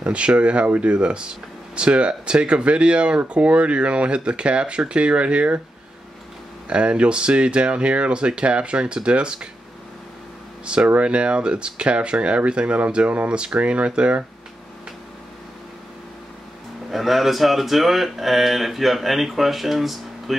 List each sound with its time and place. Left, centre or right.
0.0 s speech: right
6.7 s speech: right
10.6 s speech: right
16.9 s speech: centre